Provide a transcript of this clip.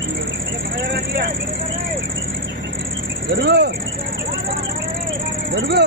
జరుగు.